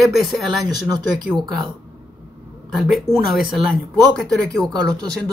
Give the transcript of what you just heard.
Veces al año, si no estoy equivocado. Tal vez una vez al año. Puedo que esté equivocado, lo estoy haciendo.